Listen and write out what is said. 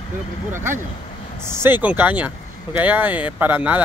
Pero con pura caña. Sí, con caña. Porque allá para nada.